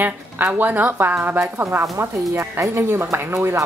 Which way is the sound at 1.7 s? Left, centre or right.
Right.